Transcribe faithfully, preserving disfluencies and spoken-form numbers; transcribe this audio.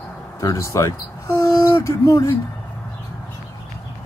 They're just like, oh, good morning.